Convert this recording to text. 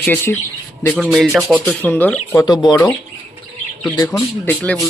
দেখেছি। দেখুন মেলটা কত সুন্দর, কত বড়, একটু দেখুন, দেখলে।